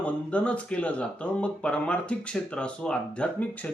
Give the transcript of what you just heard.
वंदनच केलं जातं. मग परमार्थिक क्षेत्र असो, आध्यात्मिक क्षेत्र.